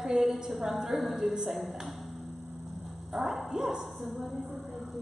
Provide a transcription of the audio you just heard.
Created to run through, and we do the same thing. All right, yes? So what is it they do?